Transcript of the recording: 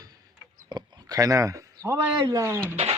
খায় না। সবাই আইলাম।